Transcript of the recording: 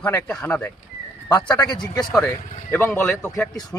ওখানে একটা হানা দেয়। বাচ্চাটাকে জিজ্ঞেস করে এবং বলে, তোকে একটি।